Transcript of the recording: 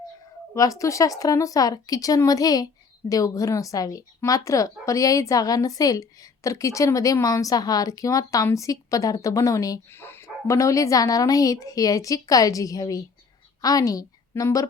वास्तुशास्त्रानुसार किचनमध्ये देवघर नसावे. मात्र पर्यायी जागा नसेल तर किचनमध्ये मांसाहार किंवा तामसिक पदार्थ बनवले जाणार नाहीत हे याची काळजी घ्यावी. आणि नंबर